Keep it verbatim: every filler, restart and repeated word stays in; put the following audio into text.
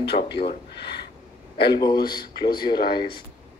Drop your elbows, close your eyes.